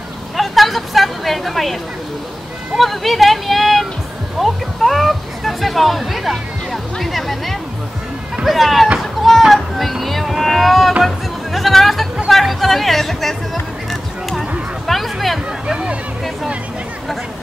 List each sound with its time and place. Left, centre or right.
0.4 s a sound: centre
2.7 s speech: centre
9.0 s a sound: centre
11.1 s music: centre
12.3 s speech: centre
14.9 s music: centre
15.6 s music: centre